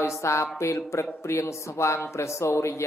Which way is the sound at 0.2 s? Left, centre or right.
Left.